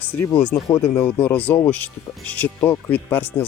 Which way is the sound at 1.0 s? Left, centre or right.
Left.